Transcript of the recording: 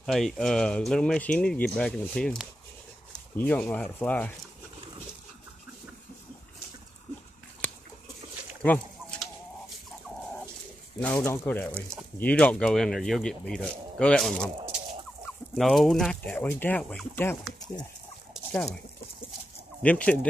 Hey, little miss, you need to get back in the pen. You don't know how to fly. Come on. No, don't go that way. You don't go in there. You'll get beat up. Go that way, Mama. No, not that way. That way. That way. Yeah. That way. Them two.